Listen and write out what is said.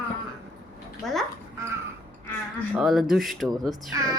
বলো। ওলা দুষ্ট, বুঝছো?